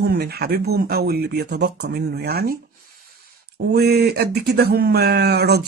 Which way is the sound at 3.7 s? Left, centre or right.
Right.